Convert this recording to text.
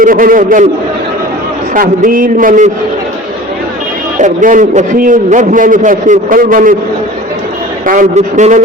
এরকম একজন সাফদিল মানুষ, একজন ওসিউল মানুষ, আসির কল মানুষ, তার দুশ্মন।